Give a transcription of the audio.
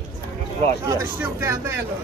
Right, yeah. They're still down there, look.